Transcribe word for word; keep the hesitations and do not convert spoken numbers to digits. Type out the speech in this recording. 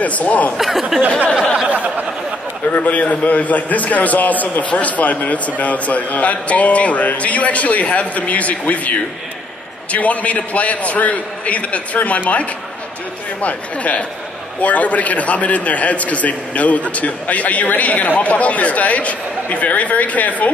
It's long. Everybody in the movie is like, this guy was awesome the first five minutes, and now it's like, uh, Uh, do, do, boring. do you actually have the music with you? Do you want me to play it through either through my mic? Do it through your mic. Okay. Or everybody can hum it in their heads because they know the tune. Are, are you ready? You're going to hop up on the here. stage? Be very, very careful.